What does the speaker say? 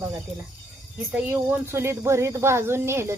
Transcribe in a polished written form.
बघा तिला इथं येऊन चुलीत भरीत भाजून नेलं.